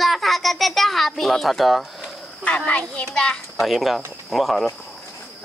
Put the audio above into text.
邋遢嘅爹爹下邊。邋遢㗎。係危險㗎。危險㗎，唔好行咯。